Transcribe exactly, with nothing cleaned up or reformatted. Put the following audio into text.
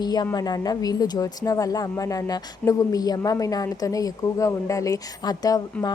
మీ అమ్మ నాన్న, వీళ్ళు జ్యోత్స్న వాళ్ళ అమ్మ నాన్న. నువ్వు మీ అమ్మ మీ నాన్నతోనే ఎక్కువగా ఉండాలి. అత్త మా.